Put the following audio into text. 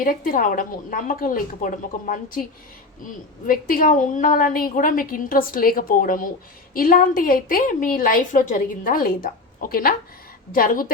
విరక్తి రావడము, నమ్మకం లేకపోవడం, ఒక మంచి వ్యక్తిగా ఉండాలని కూడా మీకు ఇంట్రెస్ట్ లేకపోవడము, ఇలాంటివి అయితే మీ లైఫ్లో జరిగిందా లేదా? ఓకేనా? జరిగితే.